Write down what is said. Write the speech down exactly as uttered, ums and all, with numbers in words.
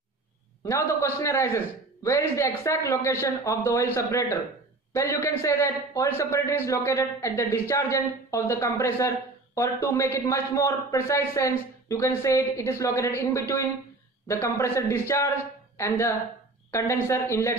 Now the question arises, where is the exact location of the oil separator? Well, you can say that oil separator is located at the discharge end of the compressor, or to make it much more precise sense, you can say it, it is located in between the compressor discharge and the condenser inlet.